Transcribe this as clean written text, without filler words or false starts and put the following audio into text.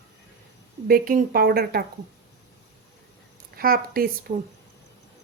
Baking powder टाकू, half teaspoon.